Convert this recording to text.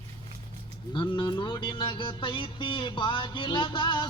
ನನ್ನ ನೋಡಿ ನಗತೈತಿ ಬಾಗಿಲದ.